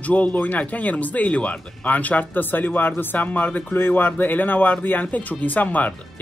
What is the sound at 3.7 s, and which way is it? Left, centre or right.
Speech, left.